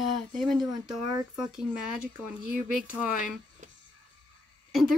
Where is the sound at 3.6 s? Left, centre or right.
Right.